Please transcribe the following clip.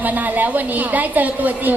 มานานแล้ววันนี้ได้เจอตัวจริง